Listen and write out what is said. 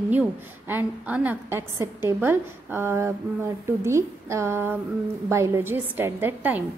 New and unacceptable to the biologist at that time.